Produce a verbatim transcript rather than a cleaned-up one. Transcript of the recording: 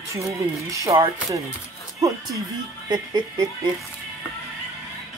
YouTube and these shorts and on T V.